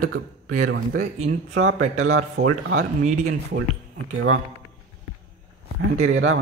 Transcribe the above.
பேர் வந்து infrapatellar fold or median fold. ஓகேவா? ஆன்டீரியராக.